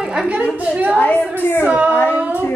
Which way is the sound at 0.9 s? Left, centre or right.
Left.